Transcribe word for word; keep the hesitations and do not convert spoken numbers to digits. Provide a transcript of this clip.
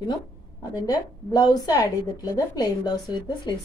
അതിന്റെ blouse add ചെയ്തിട്ടുള്ളത് plain blouse with sleeves.